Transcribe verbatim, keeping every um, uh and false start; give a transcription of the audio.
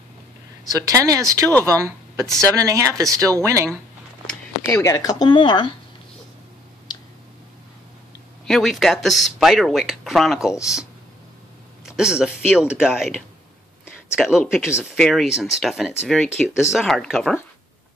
So ten has two of them, but seven and a half is still winning. Okay, we got a couple more. Here we've got the Spiderwick Chronicles. This is a field guide. It's got little pictures of fairies and stuff, and it's very cute. This is a hardcover.